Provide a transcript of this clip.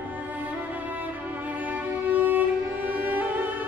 (no speech)